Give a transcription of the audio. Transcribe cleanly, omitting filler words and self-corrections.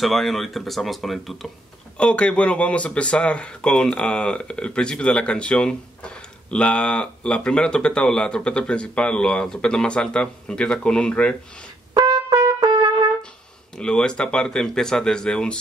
Se vayan, ahorita empezamos con el tuto. Ok, bueno, vamos a empezar con el principio de la canción. La primera trompeta o la trompeta principal o la trompeta más alta empieza con un re. Luego esta parte empieza desde un